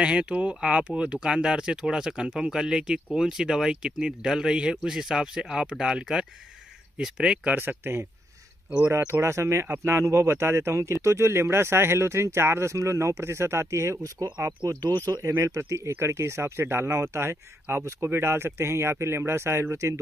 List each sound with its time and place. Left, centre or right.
0.0 s speech: centre
7.4 s speech: right
15.2 s speech: right